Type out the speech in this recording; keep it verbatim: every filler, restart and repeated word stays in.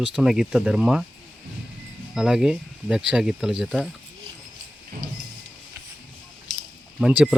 చూస్తున్న గిత్త ధర్మ, అలాగే దక్ష గిత్తల జత మంచి.